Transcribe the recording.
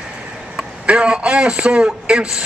There are also